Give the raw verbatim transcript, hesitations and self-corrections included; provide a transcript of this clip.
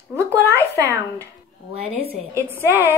Look what I found. What is it? It says.